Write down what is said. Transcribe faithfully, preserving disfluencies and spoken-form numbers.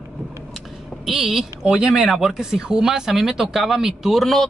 Y, óyeme, porque si Jumas, a mí me tocaba mi turno.